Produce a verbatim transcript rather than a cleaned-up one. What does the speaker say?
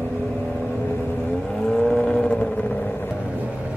(no speech)